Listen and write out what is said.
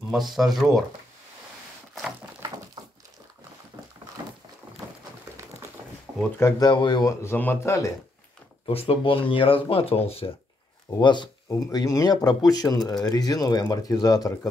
Массажер. Вот когда вы его замотали, то чтобы он не разматывался, у меня пропущен резиновый амортизатор.